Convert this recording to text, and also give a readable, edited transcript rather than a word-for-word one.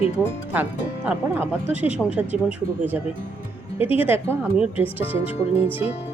ফিরবো, থাকবো, তারপর আবার তো সেই সংসার জীবন শুরু হয়ে যাবে। এদিকে দেখো আমিও ড্রেসটা চেঞ্জ করে নিয়েছি।